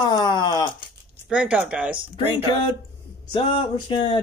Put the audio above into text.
Green code, guys. Green code. So we're just gonna